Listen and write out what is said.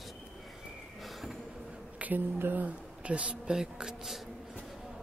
Kinder, Respekt.